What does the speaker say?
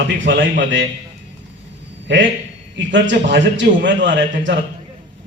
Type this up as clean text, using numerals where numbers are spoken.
वापी फलाईमध्ये हे इकडचे भाजपचे उमेदवार आहेत, त्यांचा.